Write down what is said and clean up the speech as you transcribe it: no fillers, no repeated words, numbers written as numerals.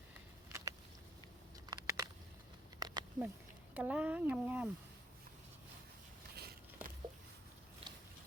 เบิ่งกำลังงามๆ